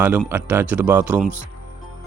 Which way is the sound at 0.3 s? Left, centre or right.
Centre.